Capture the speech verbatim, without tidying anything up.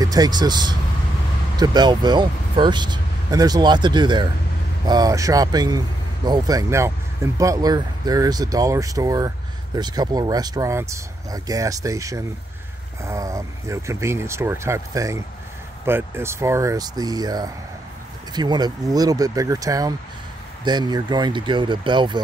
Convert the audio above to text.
It takes us to Belleville first, and there's a lot to do there. Uh, shopping, the whole thing. Now, in Butler, there is a dollar store. There's a couple of restaurants, a gas station, um, you know, convenience store type thing. But as far as the, uh, if you want a little bit bigger town, then you're going to go to Belleville.